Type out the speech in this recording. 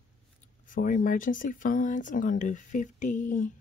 For emergency funds, I'm going to do 50.